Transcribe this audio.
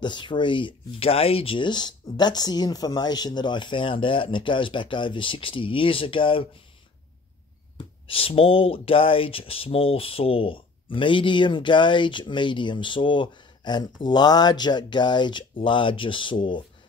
The three gauges, that's the information that I found out, and it goes back over 60 years ago. Small gauge, small saw. Medium gauge, medium saw, and larger gauge, larger saw.